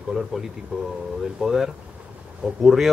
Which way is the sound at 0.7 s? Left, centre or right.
Centre.